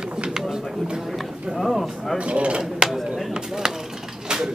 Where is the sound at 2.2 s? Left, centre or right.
Right.